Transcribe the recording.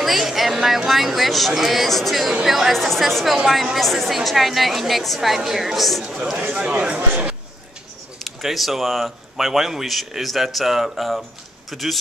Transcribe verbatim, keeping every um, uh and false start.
And my wine wish is to build a successful wine business in China in next five years. Okay, so uh, my wine wish is that uh, um, producers.